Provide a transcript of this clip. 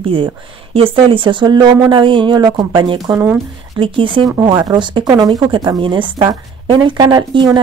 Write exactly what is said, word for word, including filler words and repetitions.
Video. Y este delicioso lomo navideño lo acompañé con un riquísimo arroz económico que también está en el canal y una